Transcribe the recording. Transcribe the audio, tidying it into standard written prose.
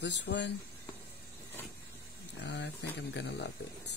This one, I think I'm gonna love it.